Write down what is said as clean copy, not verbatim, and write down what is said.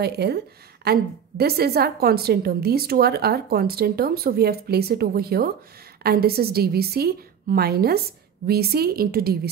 L, and this is our constant term. These two are our constant terms, so we have placed it over here, and this is dVC minus VC into dVC.